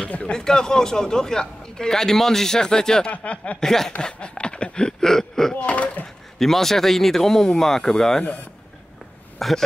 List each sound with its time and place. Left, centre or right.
0.0 s speech: left
0.3 s speech: centre
3.1 s speech: left
3.6 s speech: centre
4.0 s speech: left
5.0 s throat clearing: centre
5.6 s door: left
6.4 s speech: centre
9.4 s a man's voice: centre